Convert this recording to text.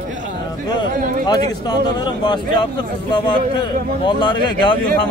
Bu Tojikistondalar ham boshyapti, Qizilobodni bolalariga gap yo'q.